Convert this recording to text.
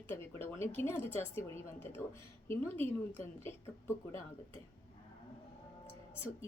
ಕೂಡ, ಒಣಗಿನೇ ಅದು ಜಾಸ್ತಿ ಒಡೆಯುವಂಥದ್ದು. ಇನ್ನೊಂದು ಏನು ಅಂತಂದರೆ ಕಪ್ಪು ಕೂಡ ಆಗುತ್ತೆ. ಸೊ.